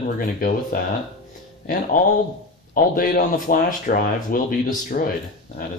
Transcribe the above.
We're going to go with that. And all data on the flash drive will be destroyed. That is